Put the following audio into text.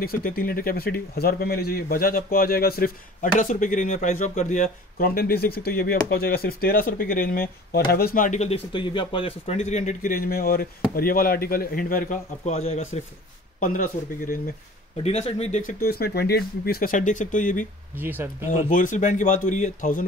देख सकते हैं 3 लीटर कैपेसिटी 1000 रुपये में लीजिए। बजाज आपको आ जाएगा सिर्फ 1800 रुपये की रेंज में, प्राइस ड्रॉप कर दिया है। क्रॉम्पटन ब्लिस देख सकते हो, ये भी आपको आ जाएगा सिर्फ 1300 रुपये की रेंज में। और हैवल्स में आर्टिकल देख सकते हो, ये भी आपको आ जाएगा सिर्फ 2300 की रेंज में। और ये वाला आर्टिकल हिंडवेयर का आपको आ जाएगा सिर्फ 1500 रुपये की रेंज में। और डिनर सेट में देख सकते हो, इसमें 28 रुपीज़ का सेट देख सकते हो, ये भी। जी सर। बोरोसिल ब्रांड की बात हो रही है, 1000।